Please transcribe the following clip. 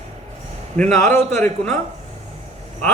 నిన్న 6వ తారీఖున.